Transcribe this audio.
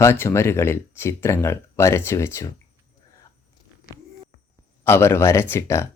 ചുമരുകളിൽ ചിത്രങ്ങൾ വരച്ചുവെച്ചു. അവർ വരച്ചിട്ട